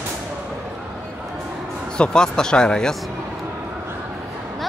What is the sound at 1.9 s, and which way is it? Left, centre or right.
Speech, centre.